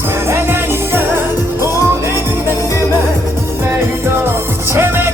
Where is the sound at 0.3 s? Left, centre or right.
Right.